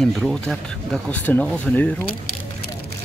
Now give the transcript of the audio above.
Brood heb, dat kost een halve euro.